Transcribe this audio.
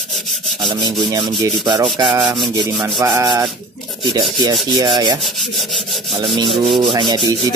Malam minggunya menjadi barokah, menjadi manfaat, tidak sia-sia ya. Malam minggu hanya diisi.